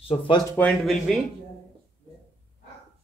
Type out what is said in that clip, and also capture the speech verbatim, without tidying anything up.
So first point will be.